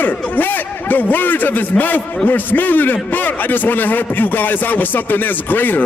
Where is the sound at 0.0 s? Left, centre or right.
Left.